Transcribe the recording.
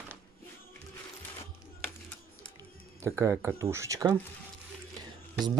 Такая катушечка.